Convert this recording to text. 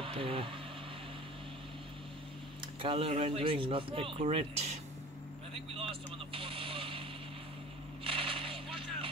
Color rendering not accurate. I think we lost him on the fourth floor. Watch out!